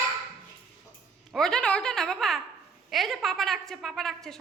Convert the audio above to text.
ওটা না, ওটা না বাবা, এই যে পাপা ডাকছে, পাপা ডাকছে।